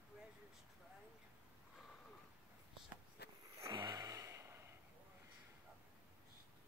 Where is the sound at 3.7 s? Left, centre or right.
Right.